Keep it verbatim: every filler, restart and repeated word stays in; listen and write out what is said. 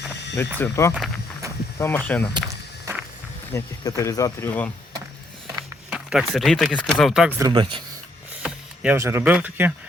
Дивіться, то, то машина. Ніяких каталізаторів вам. Так, Сергій так і сказав, так зробити. Я вже робив таке.